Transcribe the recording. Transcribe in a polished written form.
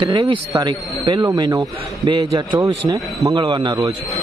23 તારીખ, પહેલો મહિનો 2024ને મંગળવારના રોજ.